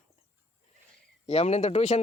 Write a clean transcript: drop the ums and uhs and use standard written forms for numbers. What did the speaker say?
એમને તો ટ્યુશન.